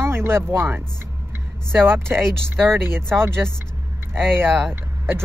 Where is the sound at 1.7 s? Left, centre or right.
Right.